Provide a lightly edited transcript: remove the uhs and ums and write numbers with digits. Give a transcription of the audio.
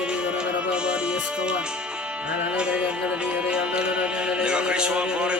내가 그리스도와 부활의.